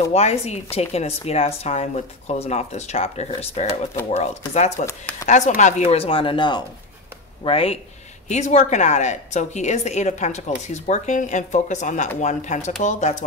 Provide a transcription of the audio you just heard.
Why is he taking a sweet ass time with closing off this chapter here, Spirit, with the World? Because that's what my viewers want to know, right? He's working at it. So he is the Eight of Pentacles. He's working and focused on that one pentacle. That's